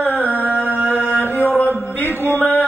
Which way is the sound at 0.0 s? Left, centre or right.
Left.